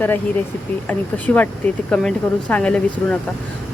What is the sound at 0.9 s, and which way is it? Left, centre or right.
Speech, centre.